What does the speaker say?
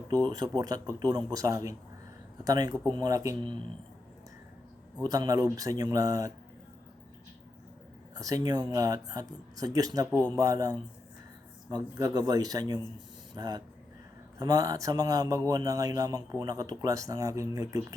Suporta at pagtulong po sa akin. Tatanungin ko pong malaking utang na loob sa inyong lahat. Sa inyong lahat at sa Diyos na po ang bahalang maggagabay sa inyong lahat. Sa mga baguhan na ngayon lamang po nakatuklas ng aking YouTube.